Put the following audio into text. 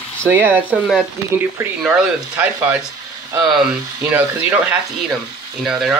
So yeah, that's something that you can do pretty gnarly with the Tide Pods, you know, because you don't have to eat them. You know, they're not.